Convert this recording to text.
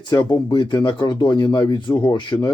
Бомбити на кордоні навіть з Угорщиною.